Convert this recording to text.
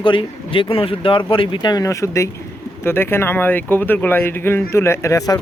করি, যে কোনো ওষুধ দেওয়ার পরেই ভিটামিন ওষুধ দিই। তো দেখেন আমার এই কবুতরগুলো, এগুলো কিন্তু রেসার।